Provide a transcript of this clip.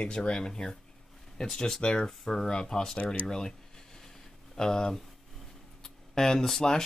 Gigs of RAM in here. It's just there for posterity, really. And the slash